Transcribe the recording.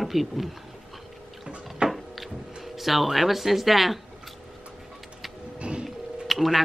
People. So ever since then, when I